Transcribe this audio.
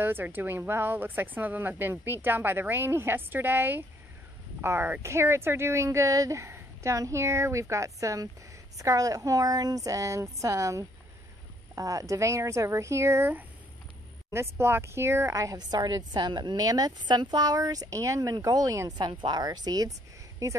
Those are doing well. Looks like some of them have been beat down by the rain yesterday. Our carrots are doing good. Down here, we've got some scarlet horns and some diviners over here. This block here, I have started some mammoth sunflowers and Mongolian sunflower seeds. These are